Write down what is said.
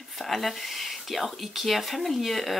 Für alle, die auch IKEA Family